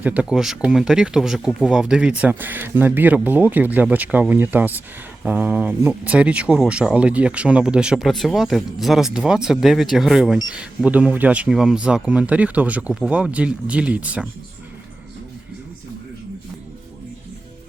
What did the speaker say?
Також коментарі, хто вже купував. Дивіться, набір блоків для бачка в унітаз. Ну, ця річ хороша, але якщо вона буде ще працювати, зараз 29 гривень. Будемо вдячні вам за коментарі, хто вже купував, діліться.